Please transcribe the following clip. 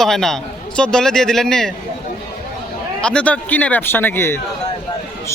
হয় না, 14 হলে দিয়ে দিলেন নি। আপনি তো কিনে ব্যবসা নাকি?